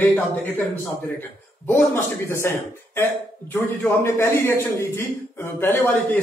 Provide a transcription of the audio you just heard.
Rate of the occurrence of the reactant, both must be the same. जो हमने पहली reaction ली थी, पहले वाले केस।